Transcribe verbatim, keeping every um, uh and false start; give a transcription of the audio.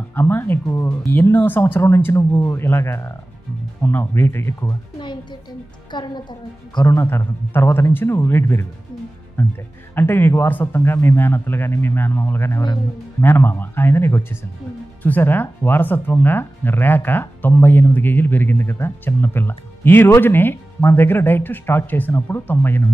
అమ్మ, నీకు ఎన్నో సంవత్సరం నుంచి నువ్వు ఇలాగా ఉన్నావు వెయిట్ ఎక్కువ? Ninth tenth corona తర్వాత. కరోనా తర్వాత తర్వాత నుంచి నువ్వు వెయిట్ పెరిగావు అంతే. అంటే మీకు వారసత్వంగా మీ మేనత్తలు కానీ మీ మేనమామలు కానీ ఎవరైనా, మేనమామ ఆయన నీకు వచ్చేసింది. చూసారా, వారసత్వంగా రేఖ తొంభై ఎనిమిది కేజీలు పెరిగింది కదా చిన్న పిల్ల. ఈ రోజుని మన దగ్గర డైట్ స్టార్ట్ చేసినప్పుడు తొంభై ఎనిమిది.